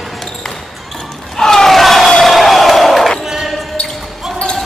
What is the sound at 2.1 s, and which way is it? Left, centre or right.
Crowd, centre.